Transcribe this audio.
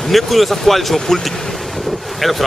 Nekkuñu sax coalition politique électorale.